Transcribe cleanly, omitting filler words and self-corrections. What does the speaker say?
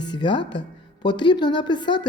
Свята потрібно написати.